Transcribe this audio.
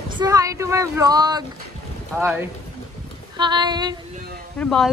Say hi to my vlog. Hi. Hi. मेरे बाल।